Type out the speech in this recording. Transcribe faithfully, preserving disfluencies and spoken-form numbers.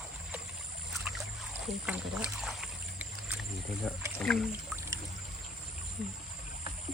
เทก่อนก็ได้ ดีได้เยอะ อืม